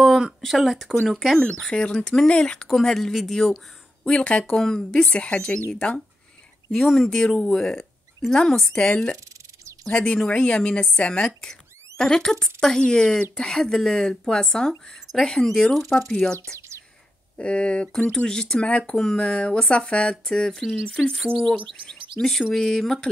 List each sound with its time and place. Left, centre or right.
0.0 s speech: centre
4.0 s speech: centre
7.1 s speech: centre
8.7 s speech: centre
16.5 s a sound: right
17.4 s speech: centre